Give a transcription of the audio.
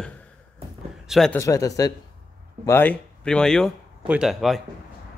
Aspetta, aspetta, stai. Vai, prima io, poi te, vai.